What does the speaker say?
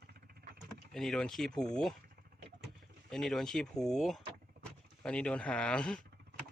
อันนี้โดนขี้ผู อันนี้โดนขี้ผู อันนี้โดนหาง